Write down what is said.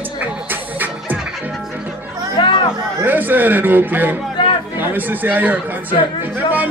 You say they no clear. Now I see your concert.